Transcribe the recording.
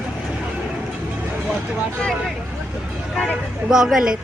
Goggle आहेत.